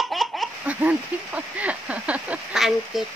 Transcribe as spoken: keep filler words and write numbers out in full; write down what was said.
Pancake.